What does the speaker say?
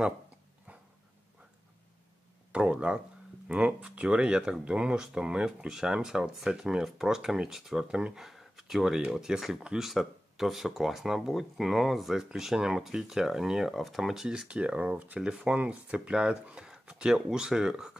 Pro, да? Ну, в теории я так думаю, что мы включаемся вот с этими прошками четвертыми в теории. Вот если включится, то все классно будет, но за исключением, вот видите, они автоматически в телефон сцепляют в те уши,